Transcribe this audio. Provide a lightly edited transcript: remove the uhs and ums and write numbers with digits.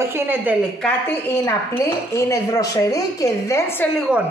Όχι, είναι ντελικάτη, είναι απλή, είναι δροσερή και δεν σε λιγώνει.